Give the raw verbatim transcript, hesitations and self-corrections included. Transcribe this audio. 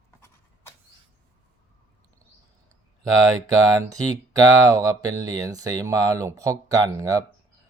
รายการที่เก้าครับเป็นเหรียญเสมาหลวงพ่อกันครับ